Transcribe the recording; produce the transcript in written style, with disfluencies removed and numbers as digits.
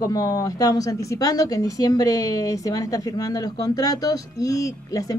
Como estábamos anticipando, que en diciembre se van a estar firmando los contratos y las